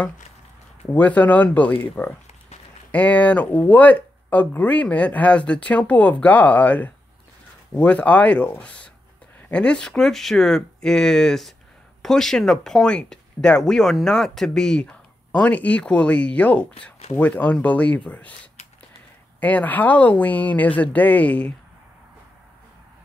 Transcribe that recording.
With an unbeliever? And what agreement has the temple of God with idols? And this scripture is pushing the point that we are not to be unequally yoked with unbelievers. And Halloween is a day